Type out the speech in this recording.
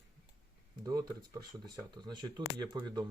До 31.10. Значить, тут є повідомлення.